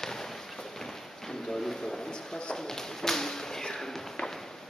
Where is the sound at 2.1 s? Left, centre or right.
Left.